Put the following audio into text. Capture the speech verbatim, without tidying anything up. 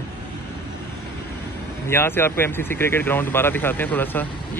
यहाँ से आपको MCC cricket ground दोबारा दिखाते हैं थोड़ा सा।